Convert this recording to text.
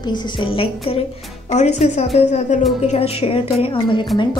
Please इसे like करें और इसे ज़्यादा से ज़्यादा लोगों के साथ शेयर करें और मुझे कमेंट।